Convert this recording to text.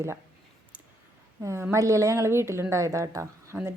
മല്ലിയില ഞങ്ങൾ വീട്ടിലുണ്ടായതാട്ടോ. എന്നിട്ട്.